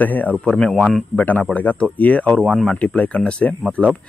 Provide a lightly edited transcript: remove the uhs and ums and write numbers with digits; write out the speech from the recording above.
है और ऊपर में 1 बैठाना पड़ेगा। तो ये और 1 मल्टीप्लाई करने से मतलब।